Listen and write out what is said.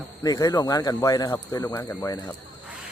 นี่เคยร่วมงานกันบ่อยนะครับ เคยร่วมงานกันบ่อยนะครับ